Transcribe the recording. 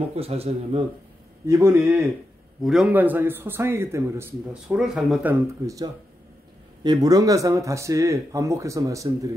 먹고 잘 사냐면 이분이 무령관상이 소상이기 때문에 그렇습니다. 소를 닮았다는 거죠. 이 무령관상을 다시 반복해서 말씀드리겠습니다.